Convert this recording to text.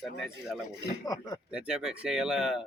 संन्यासी झाला म्हणून. त्याच्यापेक्षा याला.